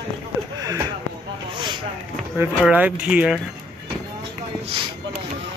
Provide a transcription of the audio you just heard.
We've arrived here.